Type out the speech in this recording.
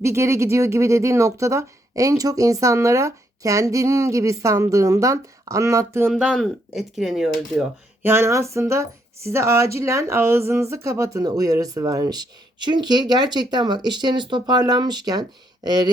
Bir geri gidiyor gibi dediği noktada en çok insanlara kendinin gibi sandığından, anlattığından etkileniyor diyor. Yani aslında size acilen ağzınızı kapatın uyarısı vermiş. Çünkü gerçekten bak işleriniz toparlanmışken